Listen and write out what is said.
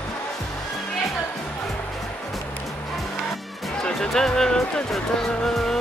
Da, da, da, da, da, da.